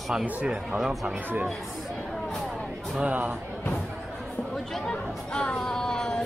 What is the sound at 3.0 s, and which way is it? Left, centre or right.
Speech, right.